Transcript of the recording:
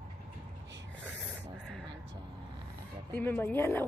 Todo se mancha. Dime mañana.